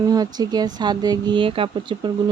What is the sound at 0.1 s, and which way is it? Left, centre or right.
Speech, centre.